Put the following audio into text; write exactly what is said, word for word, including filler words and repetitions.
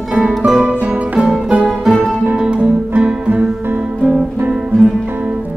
(no speech)